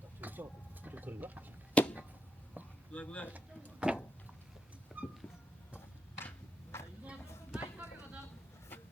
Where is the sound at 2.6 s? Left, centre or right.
Right.